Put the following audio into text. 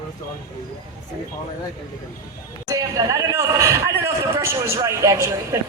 I don't know if the pressure was right, actually.